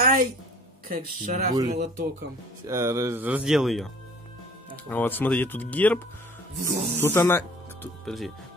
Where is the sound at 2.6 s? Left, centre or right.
Centre.